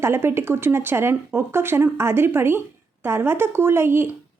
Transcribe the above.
తలపెట్టి కూర్చున్న చరణ్ ఒక్క క్షణం అదిరిపడి తర్వాత కూల్ అయ్యి.